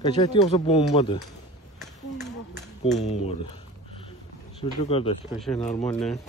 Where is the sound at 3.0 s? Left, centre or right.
Left.